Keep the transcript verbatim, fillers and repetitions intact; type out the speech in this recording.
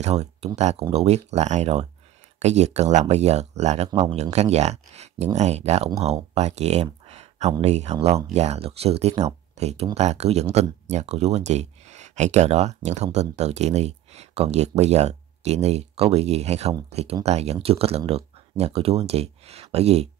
Thôi, chúng ta cũng đủ biết là ai rồi. Cái việc cần làm bây giờ là rất mong những khán giả, những ai đã ủng hộ ba chị em Hồng Ni, Hồng Loan và luật sư Tiết Ngọc thì chúng ta cứ vững tin nha cô chú anh chị. Hãy chờ đó những thông tin từ chị Ni. Còn việc bây giờ chị Ni có bị gì hay không thì chúng ta vẫn chưa kết luận được nha cô chú anh chị. Bởi vì